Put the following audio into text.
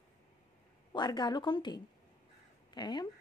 وارجع لكم تاني. تمام.